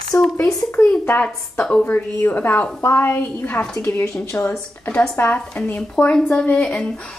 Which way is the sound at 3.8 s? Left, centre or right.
Left.